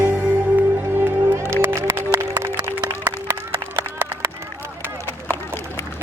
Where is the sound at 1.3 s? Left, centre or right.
Right.